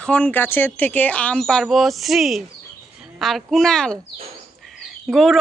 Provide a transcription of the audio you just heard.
এখন গাছের থেকে আম পারবো শ্রী আর কুনাল, গৌরব।